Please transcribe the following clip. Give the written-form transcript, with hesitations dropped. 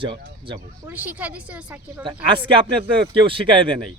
যাব। ওর শিখাই দিছিল সাকিব। তা আজকে আপনি তো কেউ শিখাই দেয় নাই।